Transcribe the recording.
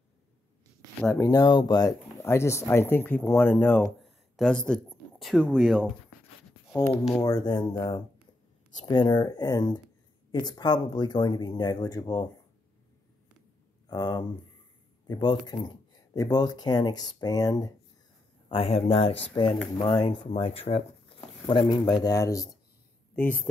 let me know. But I think people want to know, does the two-wheel hold more than the spinner? And it's probably going to be negligible. They both can expand. I have not expanded mine for my trip. What I mean by that is these